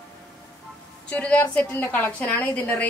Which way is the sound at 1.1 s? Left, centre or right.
Left.